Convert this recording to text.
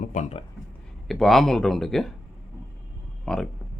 பண்ணுறேன். இப்போ armhole ரவுண்டுக்கு mark.